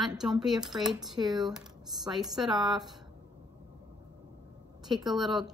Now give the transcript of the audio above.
Don't be afraid to slice it off. Take a little